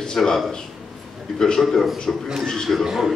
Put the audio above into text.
Της Ελλάδας. Οι περισσότεροι από τους οποίους, ή σχεδόν όλοι,